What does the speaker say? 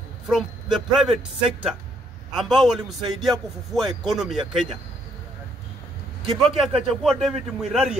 From the private sector ambao walimsaidia kufufua economy ya Kenya. Kibaki akachagua David Mwiraria.